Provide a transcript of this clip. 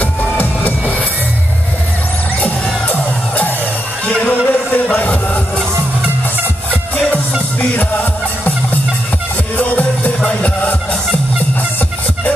Quiero verte bailar, quiero suspirar, quiero verte bailar.